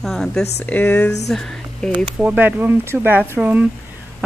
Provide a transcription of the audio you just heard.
This is a 4-bedroom, 2-bathroom.